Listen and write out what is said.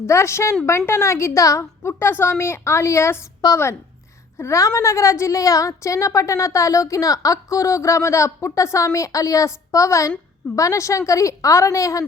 Darshan ಬಂಟನಾಗಿದ್ದ Puttaswamy alias Pavan. Ramanagara ಜಿಲ್ಲೆಯ ಚನ್ನಪಟ್ಟಣ ತಾಲೂಕಿನ ಅಕ್ಕೂರು ಗ್ರಾಮದ ಪುಟ್ಟಸ್ವಾಮಿ ಅಲಿಯಾಸ್ ಪವನ್ ಬನಶಂಕರಿ 6ನೇ ಹಂತ.